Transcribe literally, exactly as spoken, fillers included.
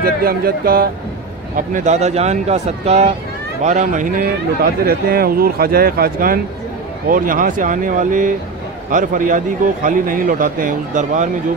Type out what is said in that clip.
जद्द अमजद का, अपने दादा जान का सदका बारह महीने लौटाते रहते हैं हुजूर ख्वाजा ख्वाजगान, और यहाँ से आने वाले हर फरियादी को खाली नहीं लौटाते हैं। उस दरबार में जो।